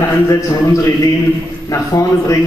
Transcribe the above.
Ansätze und unsere Ideen nach vorne bringen.